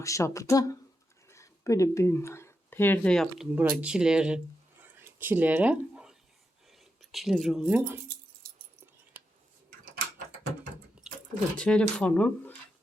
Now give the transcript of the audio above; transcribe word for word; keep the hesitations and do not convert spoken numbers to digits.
Ahşaptı. Böyle bir perde yaptım buraya kileri, kilere. Kiler oluyor. Bu da telefonum.